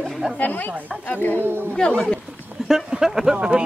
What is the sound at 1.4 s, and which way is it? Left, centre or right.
Speech, right.